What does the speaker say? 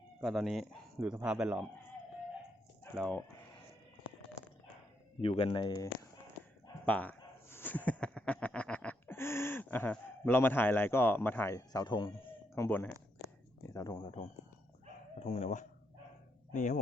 ก็ตอนนี้ดูสภาพแวดล้อม เรา อยู่กันใน ป่า เรามาถ่ายอะไรก็มาถ่ายเสาธงข้างบนนะฮะ นี่เสาธงเสาธง เสาธงอยู่ไหนวะ นี่ครับผม